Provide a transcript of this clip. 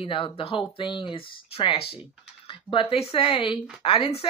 The whole thing is trashy. But they say, I didn't say.